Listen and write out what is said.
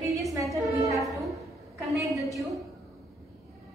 Previous method, we have to connect the tube.